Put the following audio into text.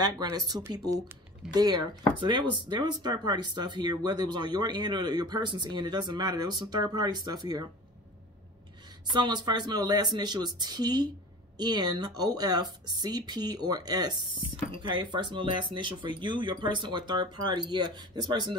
Background, there's two people there. So there was third party stuff here, whether it was on your end or your person's end, it doesn't matter. There was some third party stuff here. Someone's first, middle, last initial is T, N, O, F, C, P, or S. Okay, first, middle, last initial for you, your person, or third party. Yeah, this person